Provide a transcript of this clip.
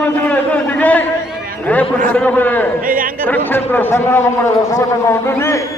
దిగాయి. రేపు జరగబోయే కురుక్షేత్ర సంగ్రామం కూడా రసవత్తంగా ఉంటుంది.